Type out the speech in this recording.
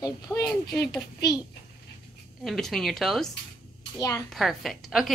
They put in through the feet. In between your toes? Yeah. Perfect. Okay.